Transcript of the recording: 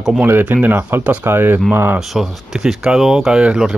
Cómo le defienden las faltas, cada vez más sofisticado, cada vez los